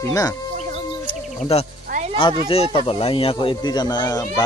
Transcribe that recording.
अन्त आज चाहिँ तपाईँहरूलाई यहाँको एक दुईजना।